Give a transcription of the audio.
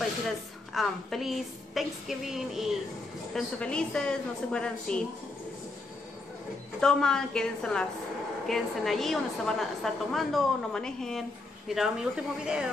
Decirles feliz Thanksgiving y esténse felices, no se acuerdan si toman, quédense allí donde se van a estar tomando, no manejen. Miraron mi último video.